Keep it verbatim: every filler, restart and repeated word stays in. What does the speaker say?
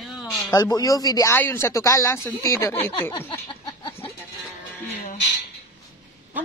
Kalau Bu Yufi di ayun satu kali langsung tidur itu. Iya.